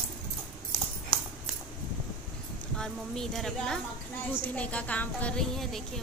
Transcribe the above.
और मम्मी इधर अपना गूंथने का काम कर रही हैं। देखिए।